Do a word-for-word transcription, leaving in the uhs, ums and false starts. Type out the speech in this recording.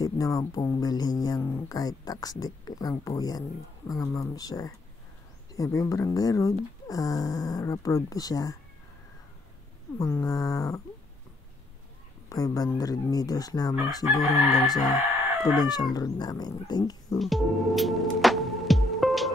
Safe naman pong bilhin yung kahit tax deck lang po yan, mga ma'am sir. So, yan po yung barangay road, uh, rough road po siya. Mga five hundred meters lamang siguro hanggang sa provincial road namin. Thank you.